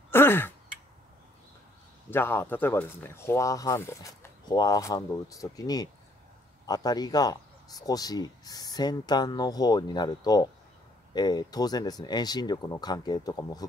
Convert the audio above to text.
じゃあ、例えばですね、フォアハンドを打つときに、当たりが少し先端の方になると、当然ですね、遠心力の関係とかも含